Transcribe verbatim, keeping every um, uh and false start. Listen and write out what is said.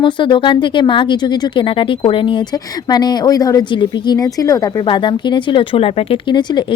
সমস্ত দোকান থেকে মা কিছু কিছু কেনাকাটি করে নিয়েছে, মানে ওই ধরো জিলিপি কিনেছিল, তারপর বাদাম কিনেছিল, ছোলার প্যাকেট কিনেছিল।